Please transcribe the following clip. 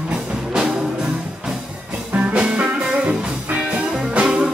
(no speech)